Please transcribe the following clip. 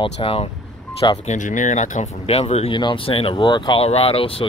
Town traffic engineering. I come from Denver, you know what I'm saying? Aurora, Colorado. So